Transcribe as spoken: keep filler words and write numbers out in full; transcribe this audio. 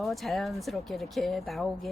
자연스럽게 이렇게 나오게.